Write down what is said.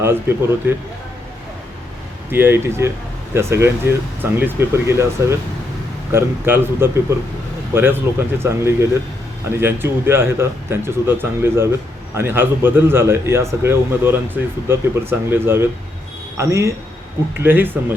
आज पेपर होते TITचे, त्या सगळ्यांचे चांगलेच पेपर गेले असावेत, कारण कालसुद्धा पेपर बऱ्याच लोकांचे चांगले गेलेत आणि ज्यांचे उद्या आहेत त्यांचेसुद्धा चांगले जावेत. आणि हा जो बदल झाला आहे या सगळ्या उमेदवारांचेसुद्धा पेपर चांगले जावेत आणि कुठल्याही समस्या.